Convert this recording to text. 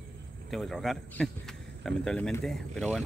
Tengo que trabajar, lamentablemente, pero bueno.